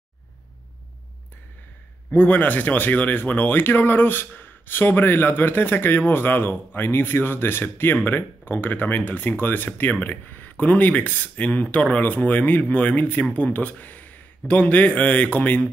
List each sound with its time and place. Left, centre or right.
2.0 s speech: left